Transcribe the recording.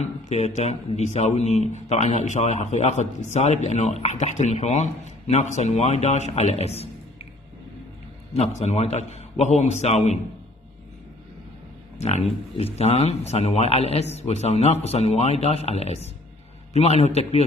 Theta اللي يساويني، طبعا الإشارة ياخذ سالب لأنه تحت المحور، ناقصا y dash على s، ناقصا y dash، وهو مساوين، يعني ال tan sine y على s ويساوي ناقصا y dash على s. بما انه التكبير.